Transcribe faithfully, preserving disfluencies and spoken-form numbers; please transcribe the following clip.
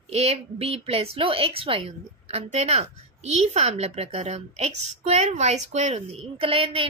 A B ప్లేస్లో X why ఉంది, అంతేనా? ఈ ఫార్ములా ప్రకారం X square y square ఉంది, ఇంకా లేని.